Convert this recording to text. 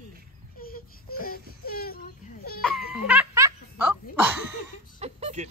Oh.